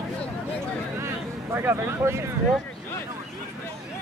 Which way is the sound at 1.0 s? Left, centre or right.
Right.